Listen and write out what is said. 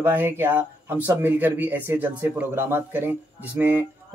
है कि हम सब मिलकर भी ऐसे जलसे प्रोग्रामात करें जिसमें।